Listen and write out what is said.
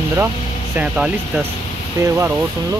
15 47 10। तो एक बार और सुन लो।